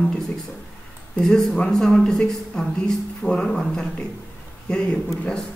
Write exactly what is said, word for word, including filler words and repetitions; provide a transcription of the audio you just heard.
Six. This is one seventy-six and these four are one thirty. Here you put it as.